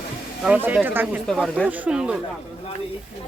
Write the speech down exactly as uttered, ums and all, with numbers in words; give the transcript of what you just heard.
কালারটা দেখলে বুঝতে পারবেন। সুন্দর।